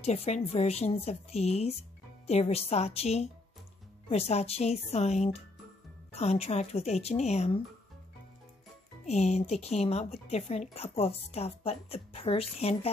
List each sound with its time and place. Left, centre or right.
0.0 s a woman's voice: left
9.0 s a woman's voice: left